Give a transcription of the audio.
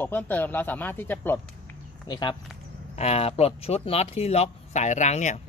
เพิ่มเติมเราสามารถที่จะปลด นี่ครับ ปลดชุดน็อตที่ล็อกสายรั้งเนี่ย